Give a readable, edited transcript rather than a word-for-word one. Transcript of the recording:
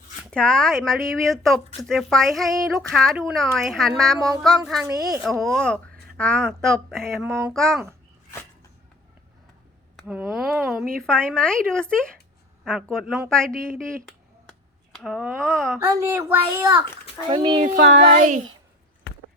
ใช่ มารีวิวตบไฟให้ลูกค้าดูหน่อย หันมามองกล้องทางนี้ โอ้โหเอาตบมองกล้อง โอ้มีไฟไหมดูสิอ่ะกดลงไปดีดีโอ้ ไม่มีไฟหรอก ไม่มีไฟ